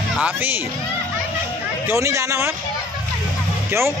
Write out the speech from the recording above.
आप ही क्यों नहीं जाना वहाँ? क्यों?